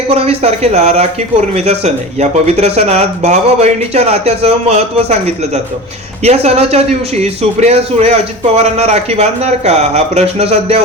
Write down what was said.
19 तारखेला राखी पौर्णिमेचा सण आहे. या पवित्र सणात भावा बहिणीच्या नात्याचं महत्त्व सांगितलं जातं. या सणाच्या दिवशी सुप्रिया सुळे अजित पवारांना राखी बांधणार का, हा प्रश्न सध्या.